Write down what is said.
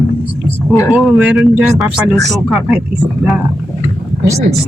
Oo, meron dyan. Papaluto ka kahit isda.